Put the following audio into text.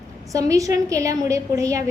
संमिश्रण केल्यामुळे पुढे या.